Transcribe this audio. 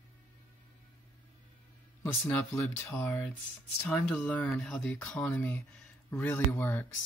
Listen up, libtards. It's time to learn how the economy really works.